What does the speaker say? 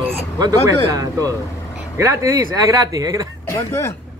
¿Cuánto cuesta todo? Gratis dice, es gratis, es gratis. ¿Cuánto es?